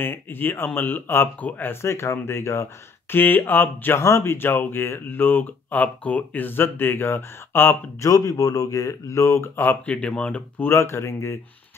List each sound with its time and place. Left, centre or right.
0.0 s speech: left
4.0 s speech: left
8.0 s speech: left
9.8 s speech: centre
10.6 s speech: left